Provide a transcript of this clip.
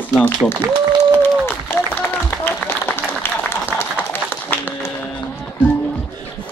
Landskap.